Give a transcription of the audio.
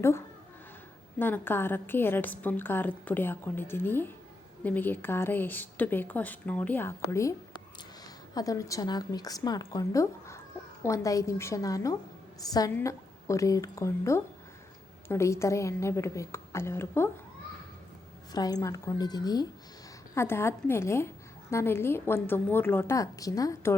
ನಾನು ಖಾರಕ್ಕೆ 2 ಸ್ಪೂನ್ ಖಾರದ ಪುಡಿ ಹಾಕ್ಕೊಂಡಿದ್ದೀನಿ. ನಿಮಗೆ ಖಾರ ಎಷ್ಟು ಬೇಕೋ ಅಷ್ಟು ನೋಡಿ ಹಾಕ್ಕೊಳ್ಳಿ. ಅದನ್ನು ಚೆನ್ನಾಗಿ ಮಿಕ್ಸ್ ಮಾಡಿಕೊಂಡು ಒಂದು 5 ನಿಮಿಷ ನಾನು ಸಣ್ಣ ಉರಿ ಇಟ್ಕೊಂಡು ನೋಡಿ ಈ ಥರ ಎಣ್ಣೆ ಬಿಡಬೇಕು, ಅಲ್ಲಿವರೆಗೂ ಫ್ರೈ ಮಾಡ್ಕೊಂಡಿದ್ದೀನಿ. ಅದಾದಮೇಲೆ ನಾನಿಲ್ಲಿ ಒಂದು 3 ಲೋಟ ಅಕ್ಕಿನ.